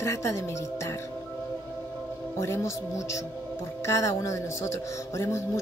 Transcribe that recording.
Trata de meditar. Oremos mucho por cada uno de nosotros. Oremos mucho.